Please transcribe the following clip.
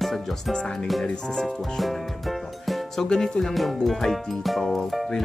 Sa Diyos, nasanay na rin sa sitwasyon na ganito. So, ganito lang yung buhay dito.